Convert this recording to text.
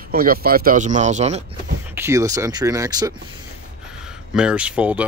Only got 5,000 miles on it. Keyless entry and exit. Mirrors fold